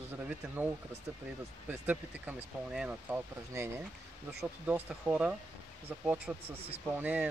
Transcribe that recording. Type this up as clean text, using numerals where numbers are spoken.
Заздравите много кръста преди да пристъпите към изпълнение на това упражнение, защото доста хора започват с изпълнение.